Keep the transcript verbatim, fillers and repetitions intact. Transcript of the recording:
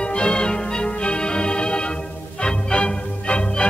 (no speech)